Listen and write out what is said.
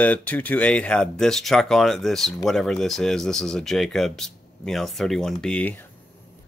The 228 had this chuck on it, this whatever this is. This is a Jacobs, you know, 31B.